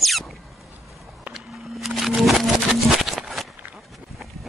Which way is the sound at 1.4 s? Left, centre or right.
Centre.